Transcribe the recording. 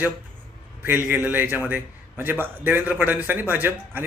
Fail गेलेलं आहे याच्यामध्ये, म्हणजे देवेंद्र फडणवीस आणि भाजप आणि.